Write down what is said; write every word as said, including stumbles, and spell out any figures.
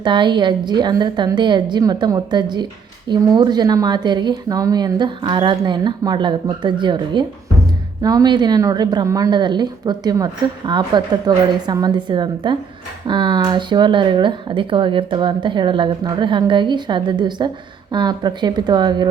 ತಾಯಿ ಅಜ್ಜಿ ಅಂದರೆ ತಂದೆಯ ಅಜ್ಜಿ ಮತ್ತು ಮುತ್ತಜ್ಜಿ, ಈ ಮೂರು ಜನ ಮಾತೆಯರಿಗೆ ನವಮಿಯಂದು ಆರಾಧನೆಯನ್ನು ಮಾಡಲಾಗುತ್ತೆ ಮುತ್ತಜ್ಜಿ ಅವರಿಗೆ. ನವಮಿ ದಿನ ನೋಡ್ರಿ, ಬ್ರಹ್ಮಾಂಡದಲ್ಲಿ ಪೃಥ್ವಿ ಮತ್ತು ಆಪತತ್ವಗಳಿಗೆ ಸಂಬಂಧಿಸಿದಂಥ ಶಿವಲಹರಿಗಳು ಅಧಿಕವಾಗಿರ್ತವೆ ಅಂತ ಹೇಳಲಾಗುತ್ತೆ ನೋಡ್ರಿ. ಹಾಗಾಗಿ ಶ್ರಾದ್ದ ದಿವಸ ಪ್ರಕ್ಷೇಪಿತವಾಗಿರುವ.